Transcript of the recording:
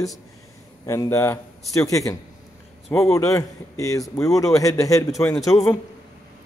And still kicking. So what we'll do is we will do a head-to-head between the two of them.